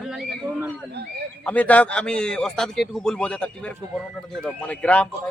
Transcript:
আমি যাই হোক, আমি ওস্তাদকে একটু বলবো যে তার টিমের একটু বর্ণনাটা দিয়ে দাও, মানে গ্রাম কোথায়।